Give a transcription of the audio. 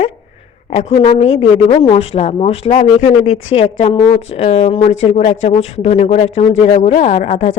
এখন আমি দিয়ে দেব মশলা। মশলা আমি এখানে দিচ্ছি 1 চামচ মরিচের গুঁড়ো, 1 চামচ ধনে গুঁড়ো, 1 চামচ জিরা গুঁড়ো আর আধা